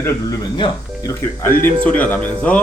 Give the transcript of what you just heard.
를 누르면요, 이렇게 알림 소리가 나면서.